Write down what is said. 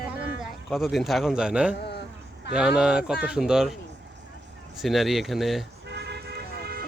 কতদিন থাকুন যায় না? দেখো না কত সুন্দর সিনারি এখানে।